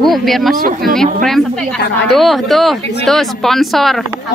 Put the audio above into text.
Bu, biar masuk ini frame. Tuh, tuh, tuh sponsor.